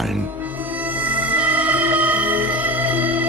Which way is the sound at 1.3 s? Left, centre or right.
Right.